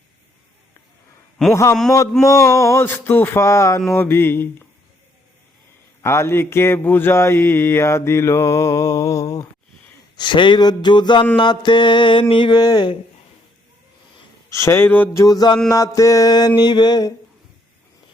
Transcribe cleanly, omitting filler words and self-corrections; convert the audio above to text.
মুহাম্মদ মোস্তফা নবী আলীকে বুঝাইয়া দিল। সেই রজ্জু জান্নাতে নিবে, সেই রজ্জু জান্নাতে নিবে।